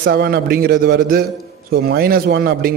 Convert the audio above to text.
7 அப்படிங்கிறது வருது. ஸோ -1 அப்படிங்கிற.